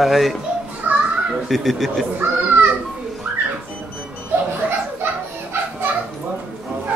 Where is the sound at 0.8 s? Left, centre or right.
Right.